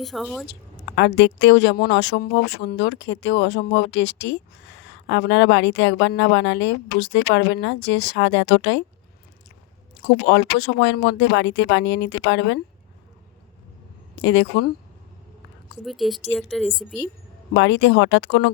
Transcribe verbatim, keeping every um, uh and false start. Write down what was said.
সহজ আর দেখতেও যেমন অসম্ভব সুন্দর, খেতেও অসম্ভব টেস্টি। আপনারা বাড়িতে একবার না বানালে বুঝতেই পারবেন না যে স্বাদ এতটাই। খুব অল্প সময়ের মধ্যে বাড়িতে বানিয়ে নিতে পারবেন। এ দেখুন, খুবই টেস্টি একটা রেসিপি। বাড়িতে হঠাৎ কোনো।